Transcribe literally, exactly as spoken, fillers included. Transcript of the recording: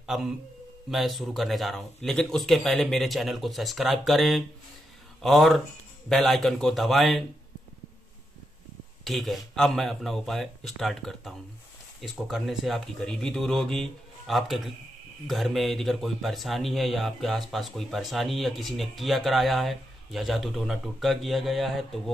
अब मैं शुरू करने जा रहा हूं, लेकिन उसके पहले मेरे चैनल को सब्सक्राइब करें और बेल आइकन को दबाएं। ठीक है, अब मैं अपना उपाय स्टार्ट करता हूं। इसको करने से आपकी गरीबी दूर होगी। आपके घर में यदि अगर कोई परेशानी है या आपके आसपास कोई परेशानी है या किसी ने किया कराया है या जादू टोना टोटका किया गया है तो वो।